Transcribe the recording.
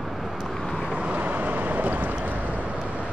(no speech)